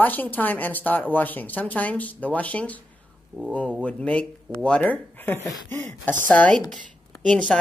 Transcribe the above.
Washing time and start washing. Sometimes the washings would make water aside, inside.